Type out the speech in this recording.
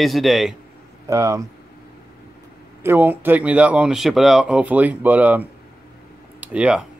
A day. It won't take me that long to ship it out, hopefully, but yeah.